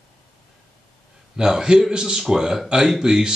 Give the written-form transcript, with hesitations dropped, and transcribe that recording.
Now here is a square ABCD.